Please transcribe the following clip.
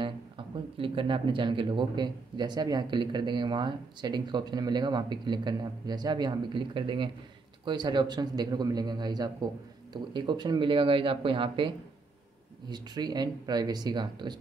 आपको क्लिक करना है अपने चैनल के लोगों पे। जैसे आप यहाँ क्लिक कर देंगे वहाँ सेटिंग्स का ऑप्शन मिलेगा, वहाँ पे क्लिक करना है आपको। जैसे आप यहाँ पे क्लिक कर देंगे तो कई सारे ऑप्शन देखने को मिलेंगे गाइस आपको। तो एक ऑप्शन मिलेगा गाइस आपको यहाँ पे history and privacy का, तो इस